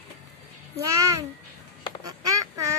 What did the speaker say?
Yan.